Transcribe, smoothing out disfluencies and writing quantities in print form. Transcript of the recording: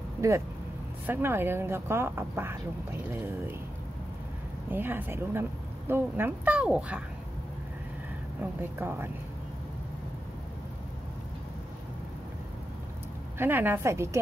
เดือดสักหน่อยนึงแล้วก็เอาปลาลงไปเลย นี่ค่ะใส่ลูกน้ำเต้าค่ะ ลงไปก่อน ขนาดนะใส่พริกแก